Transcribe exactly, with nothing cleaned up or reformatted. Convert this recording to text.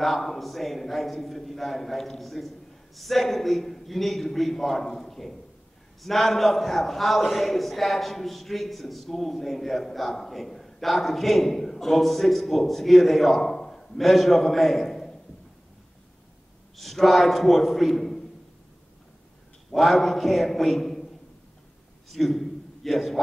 Malcolm was saying in nineteen fifty-nine and nineteen sixty. Secondly, you need to read Martin Luther King. It's not enough to have a holiday, a statue, streets, and schools named after Doctor King. Doctor King wrote six books. Here they are. Measure of a Man, Stride Toward Freedom, Why We Can't Wait, excuse me, yes,